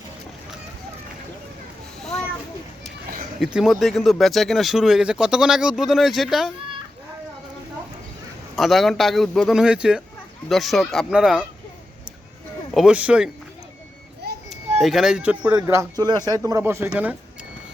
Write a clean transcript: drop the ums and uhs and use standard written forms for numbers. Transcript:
ইতিমধ্যেই কিন্তু বেচা কেনা শুরু হয়ে গেছে। কতক্ষণ আগে উদ্বোধন হয়েছে এটা? আধা ঘন্টা আগে উদ্বোধন হয়েছে। দর্শক, আপনারা অবশ্যই এখানে এই চটপটের গ্রাহক চলে আসে, তোমরা বসো এখানে।